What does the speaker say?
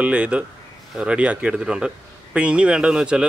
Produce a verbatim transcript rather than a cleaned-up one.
ഇത് റെഡിയാക്കി എടുത്തിട്ടുണ്ട്. അപ്പോൾ ഇനി വേണ്ടതെന്ന് വെച്ചാൽ